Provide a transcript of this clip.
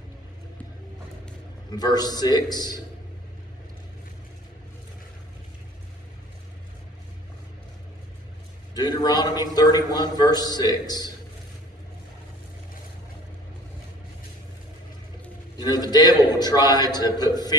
In verse 6. Deuteronomy 31, verse 6. You know, the devil will try to put fear.